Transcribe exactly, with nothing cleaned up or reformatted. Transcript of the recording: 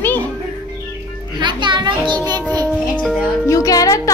नहीं हाँ, चारों की थे। यूं कह रहा।